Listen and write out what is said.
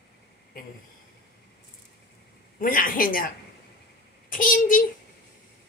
And when I hand out candy.